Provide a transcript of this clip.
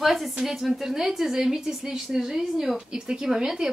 Хватит сидеть в интернете, займитесь личной жизнью. И в такие моменты я